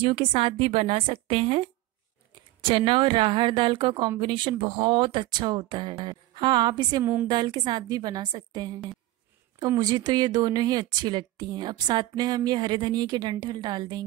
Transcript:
के साथ भी बना सकते हैं। चना और राहर दाल का कॉम्बिनेशन बहुत अच्छा होता है। हाँ, आप इसे मूंग दाल के साथ भी बना सकते हैं। तो मुझे तो ये दोनों ही अच्छी लगती हैं। अब साथ में हम ये हरे धनिए के डंठल डाल देंगे।